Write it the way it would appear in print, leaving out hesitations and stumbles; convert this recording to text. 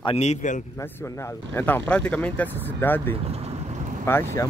a nível nacional. Então, praticamente essa cidade baixa.